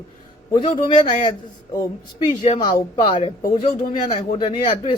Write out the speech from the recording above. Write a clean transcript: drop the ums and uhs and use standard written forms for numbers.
ဗိုလ်ချုပ်ထွန်းမြတ်နိုင်ရဲ့ဟို speech ထဲမှာဟိုပါတယ်ဗိုလ်ချုပ်ထွန်းမြတ်နိုင်ဟိုတနေ့ကတွေ့